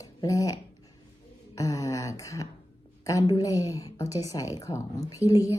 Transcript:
และ การดูแลเอาใจใส่ของพี่เลี้ยง